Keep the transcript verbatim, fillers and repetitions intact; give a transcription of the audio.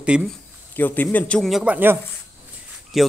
Tím, kiều tím miền Trung nhé các bạn nhé. Kiều.